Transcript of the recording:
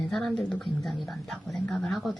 사람들도 굉장히 많다고 생각을 하거든요.